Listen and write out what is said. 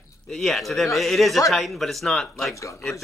Yeah, to them it is a Titan, but it's not like